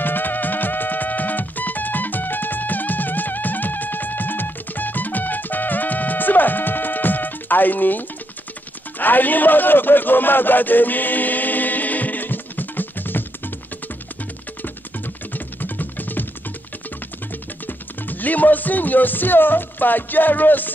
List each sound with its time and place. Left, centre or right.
0.0 s music: left
8.9 s a sound: left
15.3 s music: left
17.6 s speech: left